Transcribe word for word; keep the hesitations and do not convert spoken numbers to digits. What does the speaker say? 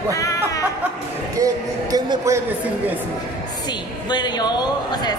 ¿Qué, qué me puedes decir de eso? Sí, bueno, yo, o sea,